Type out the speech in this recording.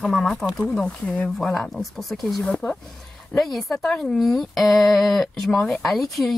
Maman tantôt, donc voilà. Donc c'est pour ça que j'y vais pas. Là, il est 7h30. Je m'en vais à l'écurie.